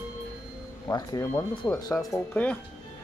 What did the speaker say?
Wacky and wonderful at Southwold Pier.